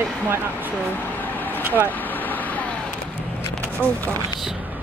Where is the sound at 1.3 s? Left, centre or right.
Left.